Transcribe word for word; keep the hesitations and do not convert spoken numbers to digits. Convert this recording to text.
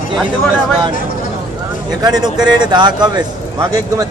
එකනි නුකරේනේ දාකවෙස් මගෙක්ගම.